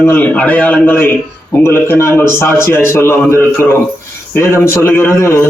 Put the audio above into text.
அடையாளங்களை உங்களுக்கு நாங்கள் சாட்சியாய் சொல்ல வந்திருக்கிறோம். வேதம் சொல்லுகிறது.